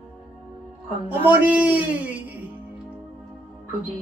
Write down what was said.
어머니! 부디.